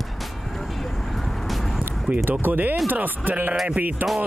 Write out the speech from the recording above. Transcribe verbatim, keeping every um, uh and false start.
Qui tocco dentro, strepitoso.